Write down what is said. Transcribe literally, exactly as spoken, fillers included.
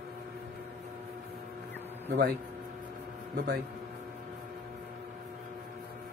Bye-bye. Bye-bye.